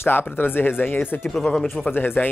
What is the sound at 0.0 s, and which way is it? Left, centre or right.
Speech, left.